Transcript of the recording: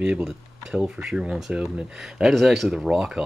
Be able to tell for sure once I open it. That is actually the Rawk.